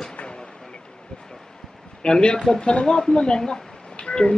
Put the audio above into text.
जानवी, आपको अच्छा लगा अपना लहंगा?